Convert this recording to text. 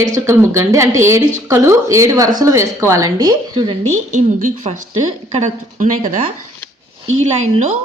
7 చుక్కల ముగ్గు అండి. అంటే 7 చుక్కలు 7 వరుసలు వేసుకోవాలండి. చూడండి, ఈ ముగ్గుకి ఫస్ట్ ఇక్కడ ఉన్నాయి కదా, ఈ లైన్లో.